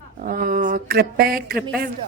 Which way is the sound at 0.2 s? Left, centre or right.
Right.